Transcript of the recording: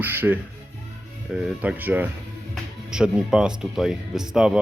Dłuższy, także przedni pas tutaj wystawa.